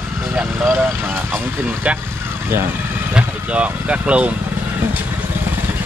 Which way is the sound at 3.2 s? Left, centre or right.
Right.